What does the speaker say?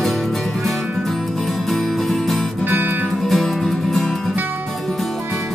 (no speech)